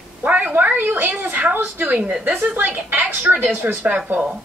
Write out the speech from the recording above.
Why are you in his house doing this? This is like extra disrespectful.